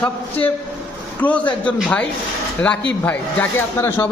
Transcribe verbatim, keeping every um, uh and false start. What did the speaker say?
সবচেয়ে ক্লোজ একজন ভাই রাকিব ভাই, যাকে আপনারা সবাই।